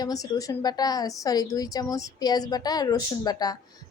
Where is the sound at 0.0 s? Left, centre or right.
Centre.